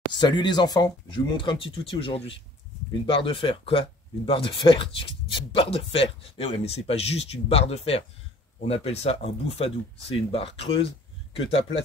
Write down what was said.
Salut les enfants, je vous montre un petit outil aujourd'hui. Une barre de fer. Quoi? Une barre de fer? Une barre de fer. Mais ouais, mais c'est pas juste une barre de fer. On appelle ça un bouffadou. C'est une barre creuse que tu aplatis.